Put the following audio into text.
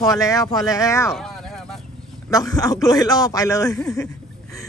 พอแล้วพอแล้ว ต้องเอากล้วยล่อไปเลย